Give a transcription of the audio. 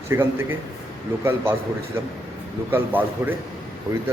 সেখান থেকে local bus ধরেছিলাম। লোকাল বাস ধরে হরিদ্বার।